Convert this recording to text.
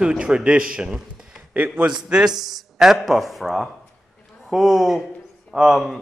To tradition, it was this Epaphra who